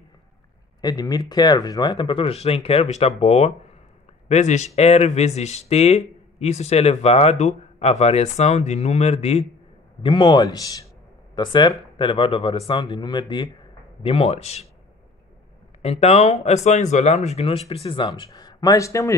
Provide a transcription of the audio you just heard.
É de 1000 kelvins, não é? A temperatura está em Kelvin, está boa. Vezes R vezes T, isso está elevado à variação de número de moles. Tá certo? Está elevado à variação de número de moles. Então, é só isolarmos o que nós precisamos. Mas temos